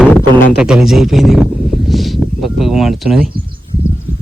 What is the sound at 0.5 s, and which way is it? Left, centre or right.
Speech, centre.